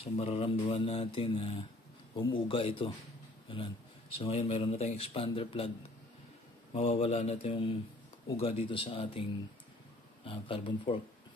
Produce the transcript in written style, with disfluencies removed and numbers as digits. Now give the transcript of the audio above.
So mararamdaman natin na umuuga ito. Ganun. So ngayon meron na tayong expander plug. Mawawala na yung uga dito sa ating carbon fork.